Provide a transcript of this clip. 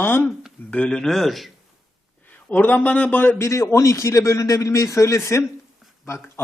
Bölünür. Oradan bana biri 12 ile bölünebilmeyi söylesin. Bak.